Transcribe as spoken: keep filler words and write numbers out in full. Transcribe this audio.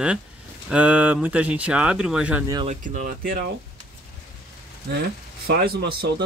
Né? Uh, muita gente abre uma janela aqui na lateral, né? Faz uma solda.